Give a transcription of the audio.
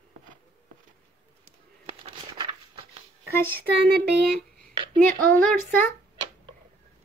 Kaç tane beğeni olursa.